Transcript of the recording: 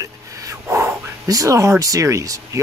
This is a hard series.